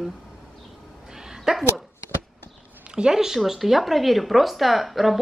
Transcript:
Так вот, я решила, что я проверю просто